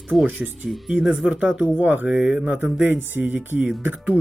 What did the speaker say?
Творчості і не звертати уваги на тенденції, які диктують.